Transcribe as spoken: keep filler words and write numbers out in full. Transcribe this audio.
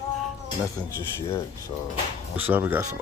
Nothing just yet. So, what's up? We got some.